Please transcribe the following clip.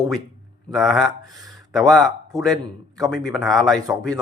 วิดนะฮะแต่ว่าผู้เล่นก็ไม่มีปัญหาอะไรสองพี่น้อง